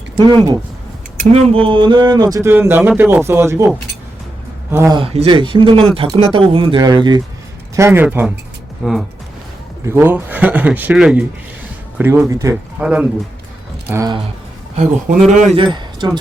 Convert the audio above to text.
후면부는 어쨌든 난간대가 없어가지고 이제 힘든 거는 다 끝났다고 보면 돼요. 여기 태양열판, 그리고 실외기, 그리고 밑에 하단부. 아이고, 오늘은 이제 좀.